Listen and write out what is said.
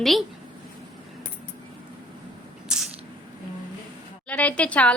Colour అయితే చాలా.